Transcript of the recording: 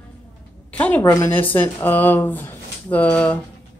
Kind of reminiscent of the